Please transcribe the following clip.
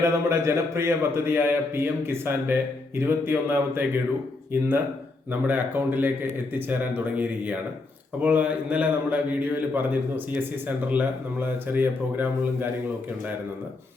നമ്മുടെ ജനപ്രിയ പദ്ധതിയായ PM കിസാന്റെ 21-ാമത്തെ ഗഡു ഇന്ന് നമ്മുടെ അക്കൗണ്ടിലേക്ക് എത്തിച്ചേരാൻ തുടങ്ങിയിരിക്കുകയാണ്. അപ്പോൾ ഇന്നലെ നമ്മുടെ വീഡിയോയിൽ പറഞ്ഞിരുന്നു CSC സെൻറ്ററിൽ നമ്മൾ ചെറിയ പ്രോഗ്രാമുകളും കാര്യങ്ങളും ഒക്കെ ഉണ്ടായിരുന്നെന്ന്.